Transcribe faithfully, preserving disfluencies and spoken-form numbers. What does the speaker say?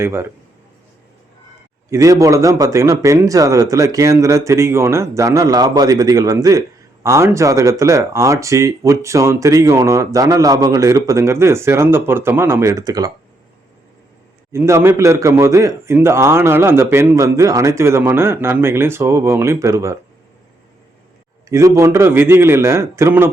அடைவார். இதே போல தான் பார்த்தீங்கன்னா பெண் ஜாதகத்தில் கேந்திர, திரிகோண, தன லாபாதிபதிகள் வந்து ஆண் ஜாதகத்தில் ஆட்சி, உச்சம், திரிகோணம், தன லாபங்கள் இருப்பதுங்கிறது சிறந்த பொருத்தமாக நம்ம எடுத்துக்கலாம். இந்த அமைப்பில் இருக்கும்போது இந்த ஆணால் அந்த பெண் வந்து அனைத்து விதமான நன்மைகளையும் சுகபோகங்களையும் பெறுவார். இது போன்ற விதிகளில் திருமண.